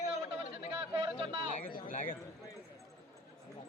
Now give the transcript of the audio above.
ఉండవలసిందిగా కోరుతున్నాం.